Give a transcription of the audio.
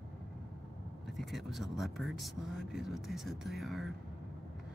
I think it was a leopard slug is what they said they are.